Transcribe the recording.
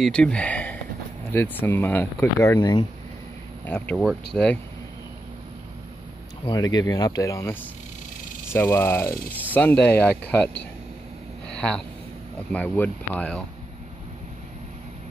YouTube, I did some quick gardening after work today. I wanted to give you an update on this. So Sunday I cut half of my wood pile.